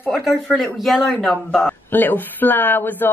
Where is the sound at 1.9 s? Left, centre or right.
Left.